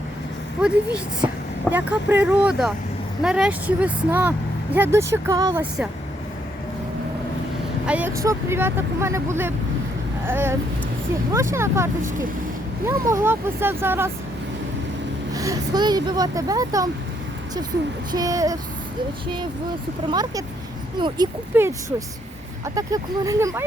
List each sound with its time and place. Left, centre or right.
0.6 s speech: centre
7.9 s speech: centre
11.5 s speech: centre
15.3 s speech: centre
18.1 s speech: centre
20.1 s speech: centre